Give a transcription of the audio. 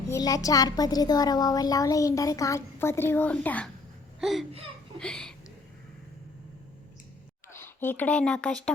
हिला चार पदरी दोरा वावायला लावला, डायरेक्ट आठ पदरी ओवून टाक. इकडे ना.